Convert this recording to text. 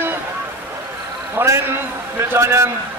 Von hinten mit seinem